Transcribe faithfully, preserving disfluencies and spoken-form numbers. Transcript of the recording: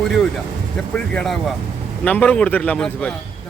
ഇല്ല, എപ്പോഴും കേടാവുക. നമ്പറും കൊടുത്തിട്ടില്ല മുനിസിപ്പാലിറ്റി.